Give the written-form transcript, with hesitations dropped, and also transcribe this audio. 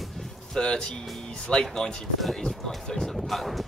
1930s, late 1930s, from 1937 pattern.